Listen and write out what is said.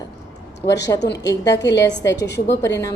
वर्षातून एकदा केल्यास त्याचे शुभ परिणाम.